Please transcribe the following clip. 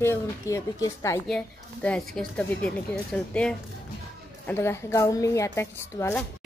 उनकी अभी किस्त आई है, तो ऐसी किस्त अभी देने के लिए चलते हैं। तो गाँव में ही आता है किस्त वाला।